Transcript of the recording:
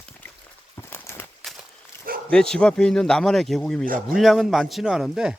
내 집 앞에 있는 나만의 계곡입니다. 물량은 많지는 않은데